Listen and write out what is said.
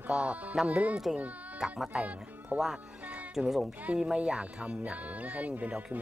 ก็นำเรื่องจริงกลับมาแต่งนะเพราะว่า จุดประสงค์พี่ไม่อยากทำหนังให้มันเป็น docu